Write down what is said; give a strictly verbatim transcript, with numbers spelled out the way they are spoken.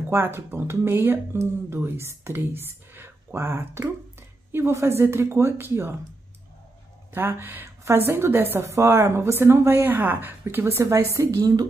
Quatro ponto meia, um, dois, três, quatro, e vou fazer tricô aqui, ó, tá? Fazendo dessa forma, você não vai errar, porque você vai seguindo.